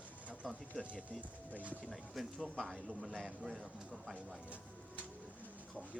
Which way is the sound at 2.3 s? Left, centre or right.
Centre.